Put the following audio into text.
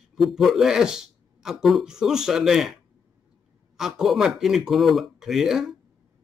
Που πολλές ακολουθούσανε ακόμα την εικονολατρεία.